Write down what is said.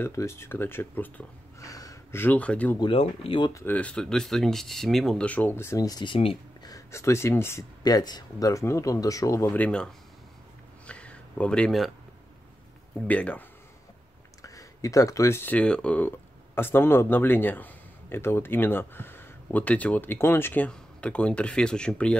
То есть, когда человек просто жил, ходил, гулял, и вот до 177 он дошел, до 77, 175 ударов в минуту он дошел во время бега. Итак, то есть основное обновление — это вот именно вот эти вот иконочки, такой интерфейс очень приятный.